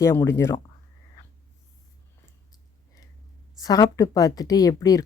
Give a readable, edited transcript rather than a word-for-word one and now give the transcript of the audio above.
முடிஞ்சிடும். சாப்பிட்டு பார்த்துட்டு எப்படி.